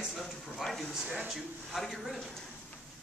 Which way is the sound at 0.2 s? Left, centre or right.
Centre.